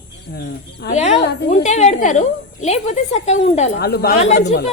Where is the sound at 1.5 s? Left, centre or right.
Left.